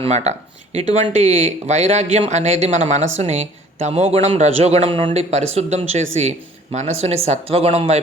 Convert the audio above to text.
అన్నమాట. ఇటువంటి వైరాగ్యం అనేది మన మనసుని తమోగుణం రజోగుణం నుండి పరిశుద్ధం చేసి మనసుని సత్వగుణం వైపు.